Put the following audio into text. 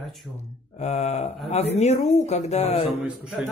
О чем? А в миру, когда...